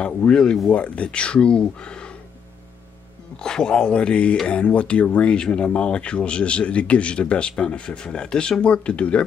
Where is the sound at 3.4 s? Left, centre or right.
Centre.